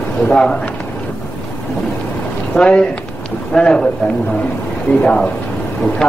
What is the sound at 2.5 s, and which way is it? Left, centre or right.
Speech, left.